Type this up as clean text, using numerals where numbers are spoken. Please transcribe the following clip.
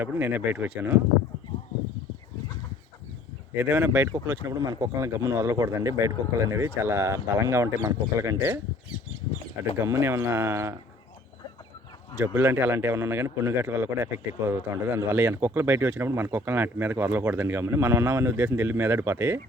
అప్పుడు నేనే బయటకు వచ్చాను. ఏదేమైనా బయట కుక్కలు వచ్చినప్పుడు మన కుక్కల్ని గమ్మున వదలకూడదండి. బయట కుక్కలు అనేవి చాలా బలంగా ఉంటాయి మన కుక్కల కంటే. అటు గమ్మున ఏమన్నా జబ్బులు అంటే అలాంటివి ఏమన్నా ఉన్నా కానీ పుండుగట్ల వల్ల కూడా ఎఫెక్ట్ ఎక్కువ అవుతూ ఉంటుంది. అందువల్ల ఏమైనా కుక్కలు బయటకు వచ్చినప్పుడు మన కుక్కల్ని వాటి మీదకి వదలకూడదండి. గమ్మున మనం ఉన్నామనే ఉద్దేశం తెలివి మీద పడిపోతాయి.